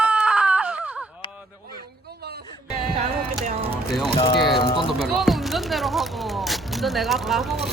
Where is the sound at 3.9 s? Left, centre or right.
Centre.